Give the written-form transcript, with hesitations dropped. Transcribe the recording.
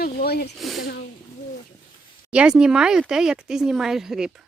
Блогерський канал виложу. Я знімаю те, як ти знімаєш гриб.